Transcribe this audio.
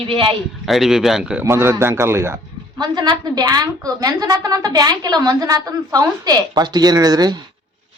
IDBI. IDB bank, Manjunath bank ಅಲ್ಲ ಈಗ. Manjunath bank, Manjunathan ಅಂತ ಬ್ಯಾಂಕ್ ಇಲ್ಲ, ಮಂಜುನಾಥನ್ ಸಂಸ್ಥೆ. ಫಸ್ಟಿಗೆ ಏನು ಹೇಳಿದ್ರಿ?